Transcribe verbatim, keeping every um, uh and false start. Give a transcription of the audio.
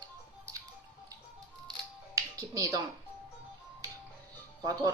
คลิปนี้ต้อง ขอโทษ